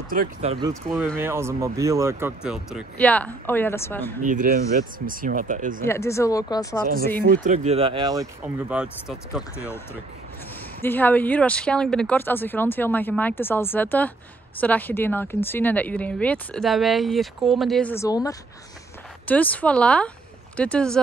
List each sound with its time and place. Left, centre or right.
0.1 s speech: right; by 4.0 s centre
4.2 s speech: right
5.9 s speech: centre
6.8 s speech: right; by 9.8 s centre
10.8 s speech: centre